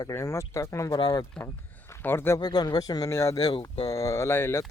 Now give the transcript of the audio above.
મસ્ત એક નંબર આવે જ, પણ અડધે પગ્યો ને પછી મને યાદ આવ્યું કે હલાઈ લેતો.